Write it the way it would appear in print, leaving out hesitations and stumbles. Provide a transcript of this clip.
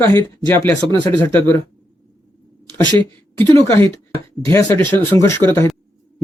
आहेत जे आपल्या स्वप्नासाठी झटतात बरं? असे किती लोक आहेत ध्येयासाठी संघर्ष करत आहेत?